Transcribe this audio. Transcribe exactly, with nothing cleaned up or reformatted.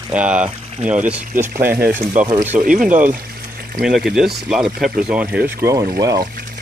Uh, you know, this, this plant here is some bell peppers. So even though, I mean, look at this, a lot of peppers on here. It's growing well.